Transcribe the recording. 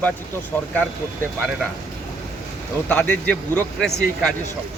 নির্বাচিত সরকার করতে পারে না এবং তাদের যে ব্যুরোক্রেসি এই কাজে।